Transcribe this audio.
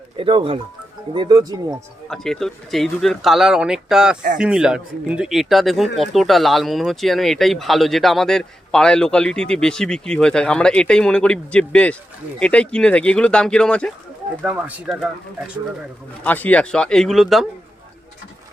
এটাও ভালো, কিন্তু এতেও চিনি আছে। আচ্ছা, এ তো এই দুটোর কালার অনেকটা সিমিলার, কিন্তু এটা দেখুন কতটা লাল, মনে হচ্ছে যেন এটাই ভালো, যেটা আমাদের পাড়ায় লোকালিটিতে বেশি বিক্রি হয়ে থাকে। আমরা এটাই মনে করি যে বেস্ট, এটাই কিনে থাকি। এগুলোর দাম কিরকম আছে? এর দাম 80 টাকা, 100 টাকা এরকম। 80, 100। এইগুলোর দাম?